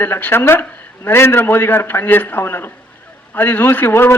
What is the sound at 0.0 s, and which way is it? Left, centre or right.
A man's voice, left.